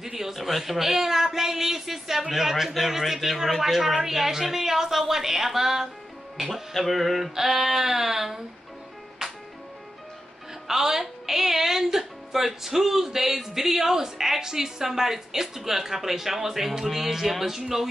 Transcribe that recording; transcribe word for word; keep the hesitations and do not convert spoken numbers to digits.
Videos. All right, all right. In our playlist, it's a reaction playlist if you want to watch our reaction videos or whatever. Whatever. Um. Oh, and for Tuesday's video, it's actually somebody's Instagram compilation. I won't say who it is yet, but you know who.